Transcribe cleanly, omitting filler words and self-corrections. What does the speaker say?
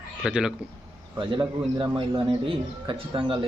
ప్రజలకు? ప్రజలకు ఇందిరమ్మ ఇల్లు అనేది ఖచ్చితంగా.